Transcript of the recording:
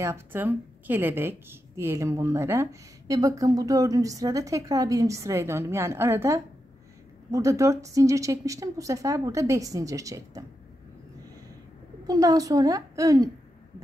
Yaptım. Kelebek diyelim bunlara. Ve bakın bu dördüncü sırada tekrar birinci sıraya döndüm. Yani arada burada 4 zincir çekmiştim. Bu sefer burada 5 zincir çektim. Bundan sonra ön